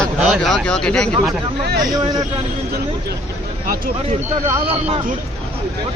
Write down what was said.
Okay okay okay, thank you. ధన్యమైనట్టు అనిపించింది. మరి ఇంతటి ఆదరణ.